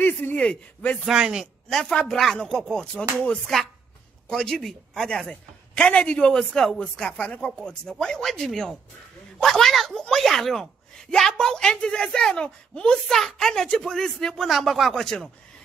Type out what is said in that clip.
Police ni resign na fa bra no kɔ court. Ɔno wɔ sika kɔgye bi ade ase. Kennedy de ɔwɔ sika, ɔwɔ sika, fa ne kɔ court no. Wɔgye mi o, wɔn mo yare o, yɛabɔ. Ɛnti sɛ no Musa ɛna akyi police ni bo na mbɛkɔ akɔkye no.